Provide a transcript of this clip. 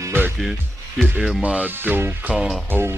Getting my dough, calling hoes.